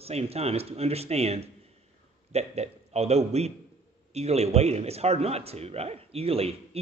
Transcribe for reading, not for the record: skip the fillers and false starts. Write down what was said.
Same time, is to understand that although we eagerly await him, it's hard not to, right? Eagerly,